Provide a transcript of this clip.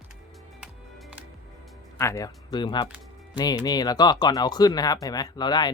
เดี๋ยวลืมครับ นี่แล้วก็ก่อนเอาขึ้นนะครับ เห็นไหมเราได้